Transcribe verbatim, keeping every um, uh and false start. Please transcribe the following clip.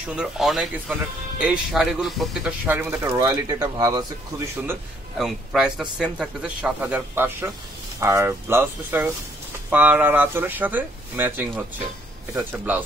সুন্দর, অনেক স্ট্যান্ডার্ড। এই শাড়িগুলো প্রত্যেকটা শাড়ির মধ্যে একটা রয়্যালিটি একটা ভাব আছে, খুবই সুন্দর। এবং প্রাইসটা সেম থাকতেছে সাত হাজার পাঁচশো। আর ব্লাউজ পিসটা পাড় আর আঁচলের সাথে ম্যাচিং হচ্ছে, এটা হচ্ছে ব্লাউজ।